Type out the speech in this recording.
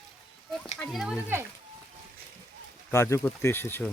কাজও করতে এসেছে।